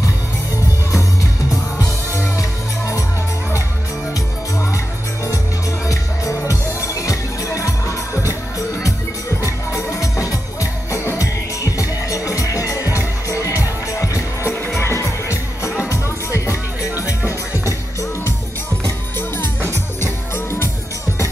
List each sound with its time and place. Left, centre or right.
5.9 s music: left
9.4 s music: left
19.1 s music: left